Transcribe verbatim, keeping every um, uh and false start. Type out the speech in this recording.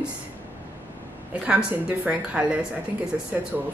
It comes in different colors. I think it's a set of